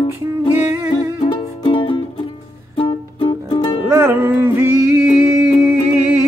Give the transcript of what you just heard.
can give. Let 'em be.